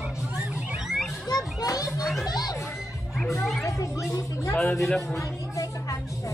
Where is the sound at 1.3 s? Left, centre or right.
Left.